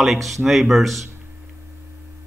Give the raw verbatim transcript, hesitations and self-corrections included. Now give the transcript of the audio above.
Colleagues, neighbors.